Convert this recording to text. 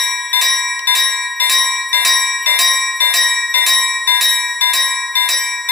(no speech)